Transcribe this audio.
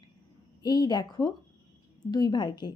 এই দেখো দুই ভাইকে।